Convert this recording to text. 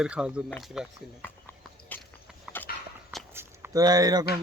খাওয়ার জন্য আর কি রাখছিল। তো এইরকম।